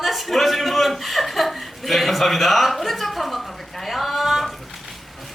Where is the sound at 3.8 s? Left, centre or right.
Centre.